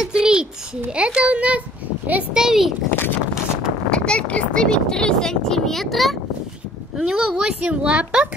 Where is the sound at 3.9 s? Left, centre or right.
Centre.